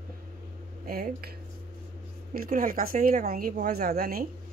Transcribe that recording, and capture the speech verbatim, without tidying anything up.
Egg बिल्कुल हल्का सा ही लगाऊंगी, बहुत ज़्यादा नहीं।